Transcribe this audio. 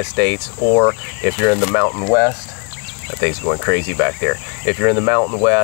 States, or if you're in the Mountain West, that thing's going crazy back there. If you're in the Mountain West,